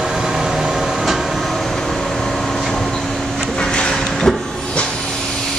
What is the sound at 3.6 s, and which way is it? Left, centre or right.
Vehicle, left.